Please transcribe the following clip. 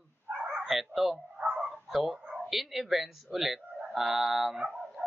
Eto. So, in events ulit,